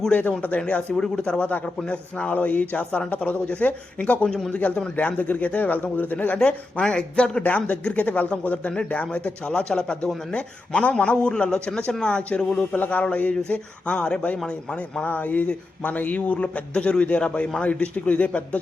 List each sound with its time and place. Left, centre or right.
0.1 s a man's voice: left
4.3 s a man's voice: centre
4.5 s speech: left
6.4 s speech: centre
11.2 s a man's voice: centre
12.7 s speech: left
15.0 s speech: left